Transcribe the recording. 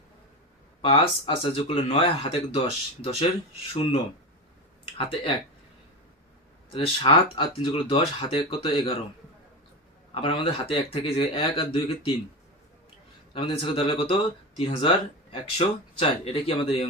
5 আর 4 যোগ করলে 9, হাতে 1 10, 10-এর 0, হাতে 1, তাহলে 7 আর 3 যোগ করলে 10, হাতে 1 কত? 11। আবার আমাদের হাতে 1 থেকে যে 1 আর 2 কে 3, আমাদের অ্যান্সার দাঁড়ালে কত? 3104। এটা কি আমাদের?